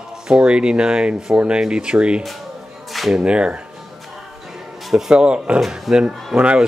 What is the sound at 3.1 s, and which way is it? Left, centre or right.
Speech, centre.